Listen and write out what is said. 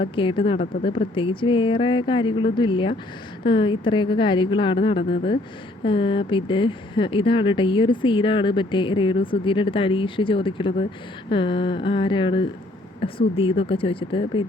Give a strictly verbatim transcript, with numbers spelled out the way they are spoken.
ഒക്കെ ആയിട്ട് നടന്നത്. പ്രത്യേകിച്ച് വേറെ കാര്യങ്ങളൊന്നുമില്ല, ഇത്രയൊക്കെ കാര്യങ്ങളാണ് നടന്നത്. പിന്നെ ഇതാണ് കേട്ടോ ഈ ഒരു സീനാണ് മറ്റേ രേണു സുധിയുടെ അടുത്ത് അനീഷ് ചോദിക്കണത് ആരാണ് സുധി എന്നൊക്കെ ചോദിച്ചിട്ട്. പിന്നെ.